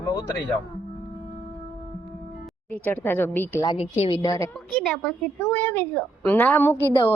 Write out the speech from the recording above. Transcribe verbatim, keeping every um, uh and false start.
ઉતરી જાઓ. ચડતા જો બીક લાગે, કેવી ડરે. મૂકી દે પછી તું એવી છો. ના મૂકી દઉં.